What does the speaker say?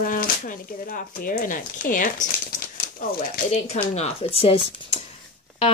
I'm trying to get it off here, and I can't. Oh, well, it ain't coming off. It says,